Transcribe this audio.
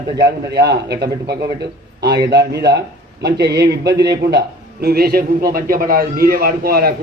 జాగున్నది, గట్ట పెట్టు, పక్క పెట్టు. దాని మీద మంచిగా ఏమి ఇబ్బంది లేకుండా నువ్వు వేసే కుంకుమ మంచిగా పడాలి, మీరే వాడుకోవాలి.